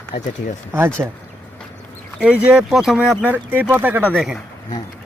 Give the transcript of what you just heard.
আচ্ছা, ঠিক আছে। আচ্ছা, এই যে প্রথমে আপনার এই পতাকাটা দেখেন। হ্যাঁ।